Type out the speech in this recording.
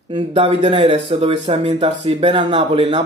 David Neres dovesse ambientarsi bene a Napoli, il Napoli.